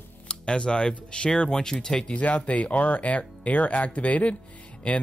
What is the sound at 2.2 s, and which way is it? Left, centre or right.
Speech, left.